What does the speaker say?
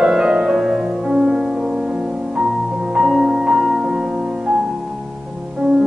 (no speech)